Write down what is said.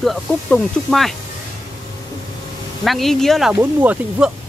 Tựa cúc tùng trúc mai, mang ý nghĩa là bốn mùa thịnh vượng.